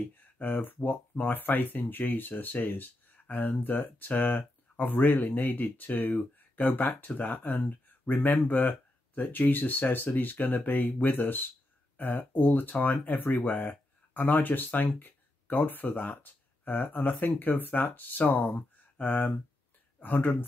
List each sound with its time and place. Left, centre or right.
0.4 s speech: left
15.0 s a sound: left
15.9 s speech: left